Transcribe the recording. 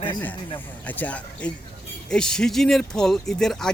তাই না? আচ্ছা, এই সিজনের ফল ঈদের আগে।